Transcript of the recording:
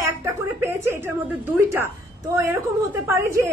একটা করে পেয়েছে, এটার মধ্যে দুইটা। তো এরকম হতে পারে যে।